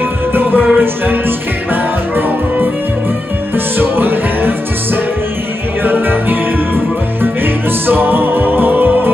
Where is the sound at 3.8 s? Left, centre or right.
Right.